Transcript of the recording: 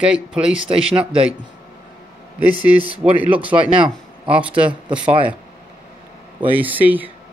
Gate Police Station update. This is what it looks like now after the fire, where you see